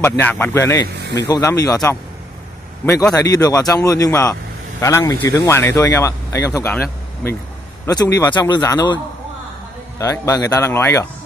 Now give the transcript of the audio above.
Bật nhạc bản quyền đi, mình không dám đi vào trong. Mình có thể đi được vào trong luôn nhưng mà khả năng mình chỉ đứng ngoài này thôi anh em ạ. Anh em thông cảm nhé. Mình nói chung đi vào trong đơn giản thôi. Đấy, ba người ta đang nói kìa.